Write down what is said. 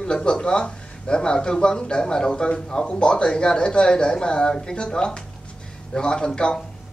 Lĩnh vực đó để mà tư vấn, để mà đầu tư, họ cũng bỏ tiền ra để thuê để mà kiến thức đó, thì họ thành công.